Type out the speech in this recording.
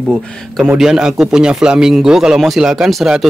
Kemudian aku punya flamingo, kalau mau silakan 100.